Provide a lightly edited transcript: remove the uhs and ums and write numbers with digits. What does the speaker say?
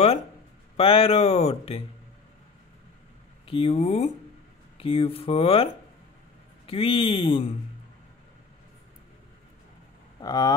Parrot. Q, Q for queen.